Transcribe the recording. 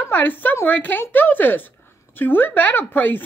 Somebody somewhere can't do this. So we better praise.